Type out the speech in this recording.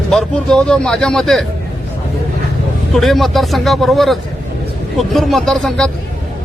भरपूर जवळजवळ माझ्या मते तुडे मतदारसंघाबरोबरच कुदनूर मतदारसंघात.